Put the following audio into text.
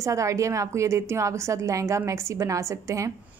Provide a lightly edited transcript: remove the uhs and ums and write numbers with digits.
साथ आइडिया मैं आपको ये देती हूँ, आप इसके साथ लहंगा मैक्सी बना सकते हैं।